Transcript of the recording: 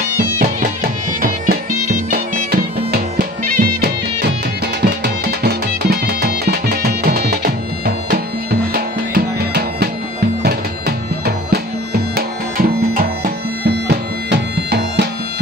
(no speech)